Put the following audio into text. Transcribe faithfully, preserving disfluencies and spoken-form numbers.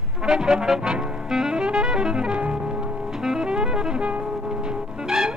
(no speech)